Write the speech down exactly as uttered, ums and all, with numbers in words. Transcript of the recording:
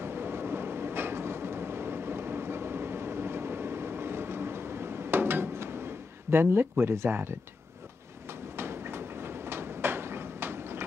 Then liquid is added.